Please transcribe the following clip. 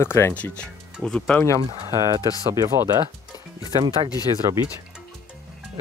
Dokręcić. Uzupełniam też sobie wodę i chcę tak dzisiaj zrobić,